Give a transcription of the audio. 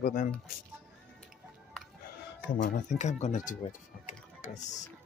But then, come on, I think I'm gonna do it. Fuck it, because.